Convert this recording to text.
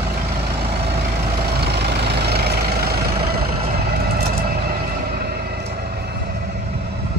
(no speech)